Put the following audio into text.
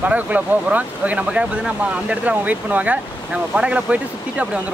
படகுக்குள்ளே போக போகிறோம். ஓகே, நம்ம பார்த்தீங்கன்னா நம்ம அந்த இடத்துல அவங்க வெயிட் பண்ணுவாங்க. நம்ம படகுல போயிட்டு சுற்றிட்டு அப்படி வந்துடுவோம்.